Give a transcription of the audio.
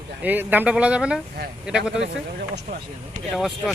এই দামটা বলা যাবে না? হ্যাঁ। এটা কত হয়েছে? এটা 88,000। এটা 88।